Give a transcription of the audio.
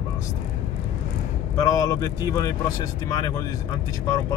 Basta. Però l'obiettivo nelle prossime settimane è quello di anticipare un po'